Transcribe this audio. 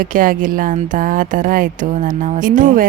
ಆಗಿಲ್ಲ ಅಂತ ಆ ಥರ ಆಯಿತು ನನ್ನ ಅವಸ್ಥೆ. ಇನ್ನು.